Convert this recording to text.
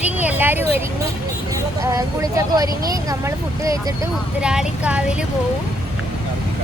ഒരുങ്ങി, എല്ലാവരും ഒരുങ്ങി, കുളിച്ചൊക്കെ ഒരുങ്ങി നമ്മൾ ഫുഡ് കഴിച്ചിട്ട് ഉത്രാളിക്കാവിൽ പോവും.